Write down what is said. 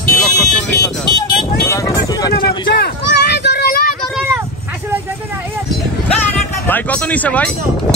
2,40,000 জোড়া গরু 2,40,000। ভাই কত নিছে ভাই?